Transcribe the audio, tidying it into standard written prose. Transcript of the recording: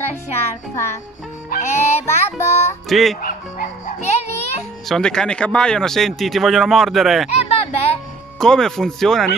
La sciarpa. Babbo? Sì? Vieni? Sono dei cani che abbaiano, senti, ti vogliono mordere. Vabbè. Come funziona?